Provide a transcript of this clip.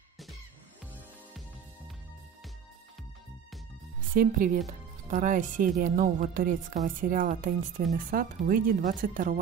Всем привет! Вторая серия нового турецкого сериала «Таинственный сад» выйдет 22